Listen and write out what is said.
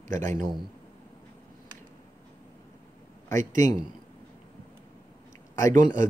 That I know. I think I don't.